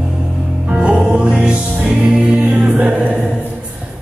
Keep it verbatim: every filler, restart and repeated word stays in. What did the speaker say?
Holy Spirit.